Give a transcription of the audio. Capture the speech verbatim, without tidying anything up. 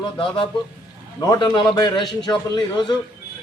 దాదాపు నూట నలభై రేషన్ షాపుల్ని ఈరోజు.